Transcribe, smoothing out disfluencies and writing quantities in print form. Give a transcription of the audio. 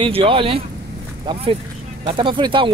De óleo, hein? Dá até pra fritar um.